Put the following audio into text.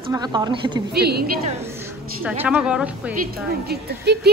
Байхад орно гэдэг юм. Би ингэж За, чамайг оруулахгүй. Би.